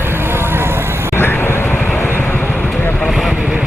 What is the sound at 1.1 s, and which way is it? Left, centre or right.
Vehicle, left.